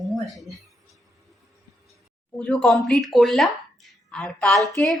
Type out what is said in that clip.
পুজো complete করলাম। আর কালকে।